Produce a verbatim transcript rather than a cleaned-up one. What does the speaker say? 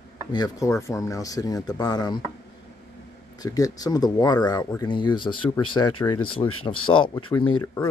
We have chloroform now sitting at the bottom. To get some of the water out, we're going to use a supersaturated solution of salt, which we made earlier.